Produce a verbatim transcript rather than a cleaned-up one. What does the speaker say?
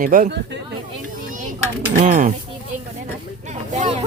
นี่เบิ้ง เองซีมเองก่อน อืม ซีมเองก่อนได้นะ